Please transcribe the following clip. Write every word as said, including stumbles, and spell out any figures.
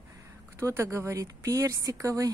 Кто-то говорит персиковый.